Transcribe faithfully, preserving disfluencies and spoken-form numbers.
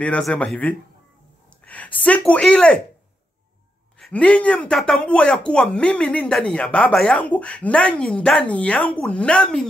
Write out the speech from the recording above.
Inasema hivi, siku ile ninyi mtatambua ya kuwa mimi ni ndani ya Baba yangu, nanyi ndani yangu, nami.